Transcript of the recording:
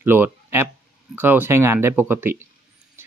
โหลดแอปเข้าใช้งานได้ปกติ